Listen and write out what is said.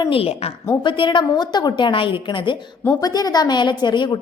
പെണ്ണില്ലേ, ആ മൂപ്പത്തിയരുടെ മൂത്ത കുട്ടിയാണ് ആ ഇരിക്കണത്. മൂപ്പത്തിയർ ഇതാ മേലെ ചെറിയ കുട്ടി.